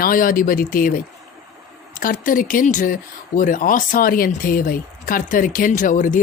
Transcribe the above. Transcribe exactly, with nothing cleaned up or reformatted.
நியாயாதிபதி தேவை. கர்த்தருக்கென்று ஒரு ஆசாரியன் தேவை. கர்த்தருக்கென்ற ஒரு.